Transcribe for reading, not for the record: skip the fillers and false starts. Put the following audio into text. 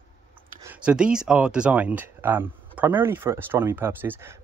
So these are designed primarily for astronomy purposes.